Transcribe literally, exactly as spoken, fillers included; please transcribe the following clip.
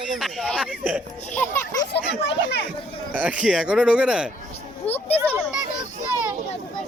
কি এখনো ঢোকে না? ঢুকতেছে না।